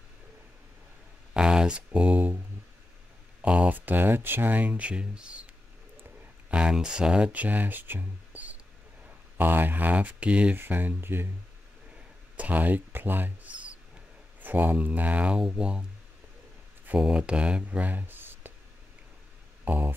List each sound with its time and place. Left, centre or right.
1.3 s speech: centre
3.4 s speech: centre
6.5 s speech: centre
10.6 s speech: right
12.4 s speech: right
17.0 s speech: centre
19.6 s speech: right